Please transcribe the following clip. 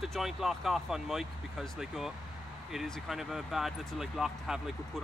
The joint lock off on Mike because like it is a kind of a bad little like lock to have like put.